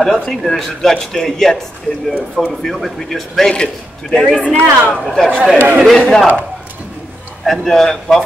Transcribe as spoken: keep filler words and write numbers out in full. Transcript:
I don't think there is a Dutch day yet in the Photoville, but we just make it today. There is now. The Dutch day. It is now. And uh, well,